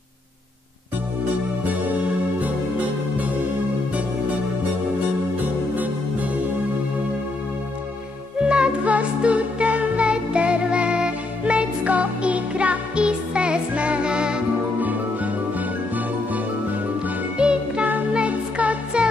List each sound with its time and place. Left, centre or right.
5.4 s music: right
8.4 s music: centre
14.8 s music: right
17.4 s music: centre